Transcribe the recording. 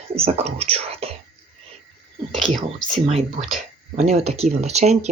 Закручувати. Такі голубці мають бути. Вони отакі величенькі.